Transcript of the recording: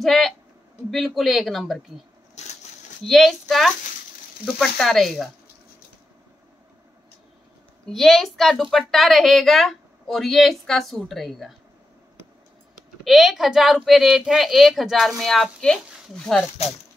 है बिल्कुल एक नंबर की। ये इसका दुपट्टा रहेगा, ये इसका दुपट्टा रहेगा और ये इसका सूट रहेगा। 1000 रुपये रेट है, 1000 में आपके घर तक।